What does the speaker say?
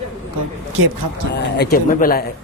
ก็เก็บครับเก็บ ไอ้เก็บไม่เป็นไร